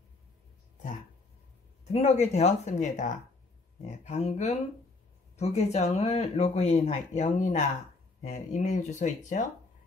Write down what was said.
자, 등록이 되었습니다. 예, 방금 부계정을 로그인 영이나 이메일 주소 있죠?